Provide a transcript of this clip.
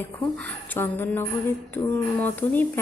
দেখো চন্দননগরের তো মতনই।